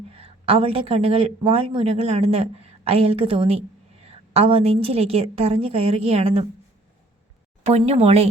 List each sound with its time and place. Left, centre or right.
0.1 s a woman's voice: right
7.6 s a woman's voice: right